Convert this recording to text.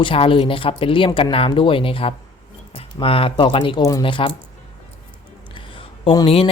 ชาเลยนะครับ เป็นเลี่ยมกันน้ำด้วยนะครับ มาต่อกันอีกองค์นะครับ องค์นี้